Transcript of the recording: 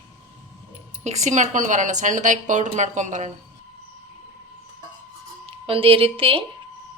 Mixie ಮಾಡ್ಕೊಂಡು ಬರೋಣ, ಸಣ್ಣದಾಗಿ ಪೌಡ್ರ್ ಮಾಡ್ಕೊಂಡು ಬರೋಣ. ಒಂದು ಈ ರೀತಿ.